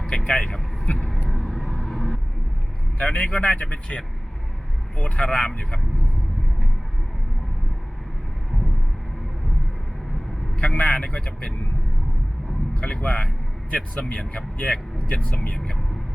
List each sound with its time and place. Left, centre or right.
0.0 s vehicle: centre
1.3 s vehicle: centre
3.0 s speech: left
10.6 s speech: left
12.7 s speech: left
13.1 s speech: centre
13.7 s speech: left